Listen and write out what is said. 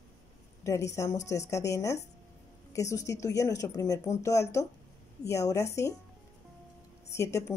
Realizamos 3 cadenas que sustituyen nuestro primer punto alto y ahora sí, 7 puntos.